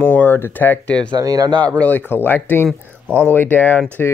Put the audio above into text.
More detectives. I mean, I'm not really collecting all the way down to